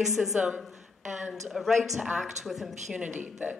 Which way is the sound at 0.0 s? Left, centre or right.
Centre.